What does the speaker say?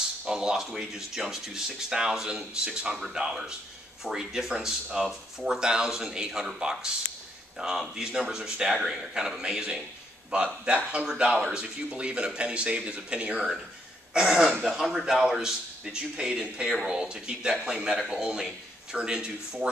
On lost wages jumps to $6,600 for a difference of $4,800. These numbers are staggering. They're kind of amazing. But that $100, if you believe in a penny saved is a penny earned, the $100 that you paid in payroll to keep that claim medical only turned into